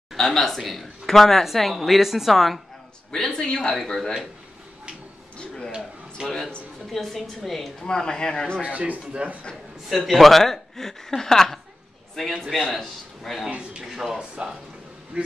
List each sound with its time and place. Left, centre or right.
0.1 s a woman's voice: centre
3.1 s a man's voice: centre
3.7 s a woman's voice: centre
6.2 s a man's voice: centre
6.9 s a woman's voice: centre
7.8 s speech: centre
8.6 s a man's voice: right
9.8 s a woman's voice: centre
13.5 s a man's voice: right
13.8 s a woman's voice: centre
14.4 s a man's voice: right